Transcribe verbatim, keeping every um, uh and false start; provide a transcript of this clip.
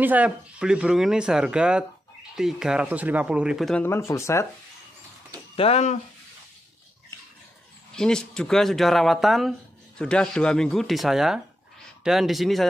Ini saya beli burung ini seharga tiga ratus lima puluh ribu teman-teman, full set. Dan ini juga sudah rawatan, sudah dua minggu di saya. Dan di sini saya